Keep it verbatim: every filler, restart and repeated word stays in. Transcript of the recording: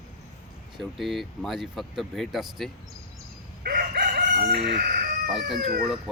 शेवटी माझी फक्त भेट असते आणि पालकांची ओळख.